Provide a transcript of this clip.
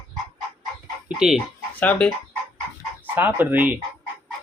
குட்டி சாப்பிடு, சாப்பிட்றீ.